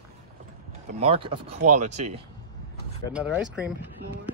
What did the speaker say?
The mark of quality. Got another ice cream.